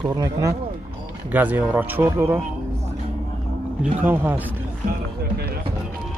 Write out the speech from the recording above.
Кор мекунад. Газ Евро 4 дора. Люкам ҳаст.